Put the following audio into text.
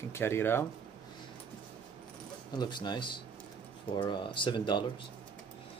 Can carry it out. It looks nice for $7.